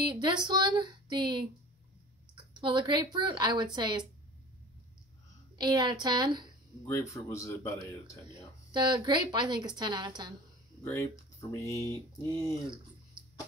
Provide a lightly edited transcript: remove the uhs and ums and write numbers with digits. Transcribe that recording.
This one, the grapefruit, I would say is 8 out of 10. Grapefruit was about 8 out of 10, yeah. The grape, I think, is 10 out of 10. Grape, for me, yeah.